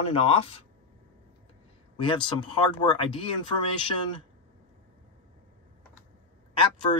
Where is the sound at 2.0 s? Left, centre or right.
Centre.